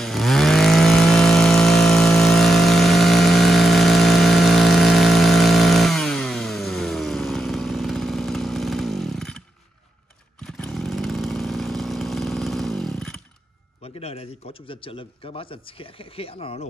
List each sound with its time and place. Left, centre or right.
0.0 s chainsaw: centre
10.4 s chainsaw: centre
13.8 s a man's voice: left